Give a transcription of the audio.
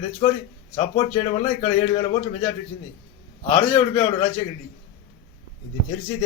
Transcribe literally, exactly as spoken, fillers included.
తెచ్చుకొని సపోర్ట్ చేయడం వల్ల ఇక్కడ ఏడు వేల ఓట్లు మెజార్టీ వచ్చింది. ఆ రోజే ఓడిపోయాడు రాజశేఖర రెడ్డి. ఇది తెలిసి.